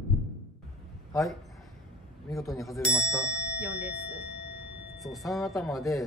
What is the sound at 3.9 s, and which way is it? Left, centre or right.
Speech, right.